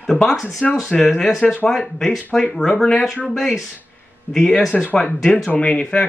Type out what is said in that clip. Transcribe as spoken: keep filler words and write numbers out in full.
The box itself says S S White base plate rubber natural base. The S S White Dental manufacturer.